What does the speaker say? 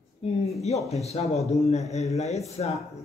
Io pensavo ad un Laezza.